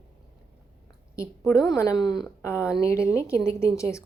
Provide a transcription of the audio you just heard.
ఇప్పుడు మనం ఆ నీడిల్ని కిందికి దించేసుకో.